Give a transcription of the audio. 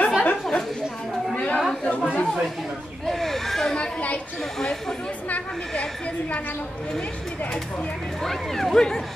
Soll man vielleicht schon mal Fotos machen mit der Erzieher, solange er noch drin ist, mit der Erzieher?